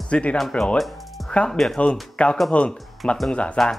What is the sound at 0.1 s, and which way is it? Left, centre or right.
Speech, left.